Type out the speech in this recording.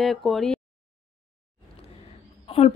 করি। অল্প।